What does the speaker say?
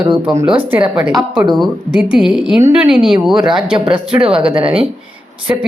రూపంలో స్థిరపడి. అప్పుడు దితి ఇంద్రుని నీవు రాజ్యభ్రష్టుడు వగదనని.